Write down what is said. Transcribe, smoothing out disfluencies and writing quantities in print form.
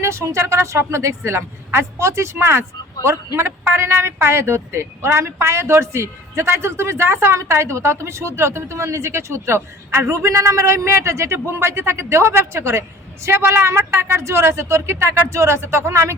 নিয়ে সংসার করার স্বপ্ন দেখছিলাম। আজ 25 মাস ওর মানে পারি না আমি পায়ে ধরতে, ওর আমি পায়ে ধরছি যে তাই তুমি যা চাও আমি তাই দেবো, তাও তুমি শুধরাও, তুমি তোমার নিজেকে শুধরাও। আর রুবিনা নামের ওই মেয়েটা যেটা বোম্বাইতে থাকে, দেহ ব্যবসা করে, সে বলে আমার টাকার জোর আছে, তোর কি টাকার জোর আছে? তখন আমি